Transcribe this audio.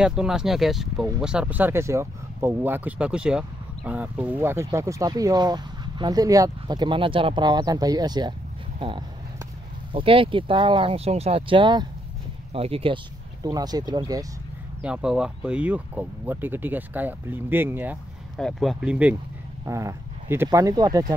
Lihat tunasnya guys, besar-besar guys ya, bagus-bagus ya. Nah, bagus-bagus, tapi yo nanti lihat bagaimana cara perawatan Bayu S ya. Nah, oke, kita langsung saja. Nah, ini guys, tunasnya duluan guys. Yang bawah Bayu kok gede-gede guys, kayak belimbing ya, kayak buah belimbing. Nah, di depan itu ada.